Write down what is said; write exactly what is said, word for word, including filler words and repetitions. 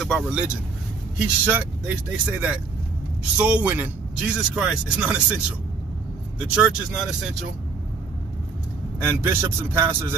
About religion. He shut, they, they say that soul winning, Jesus Christ is not essential. The church is not essential. And bishops and pastors.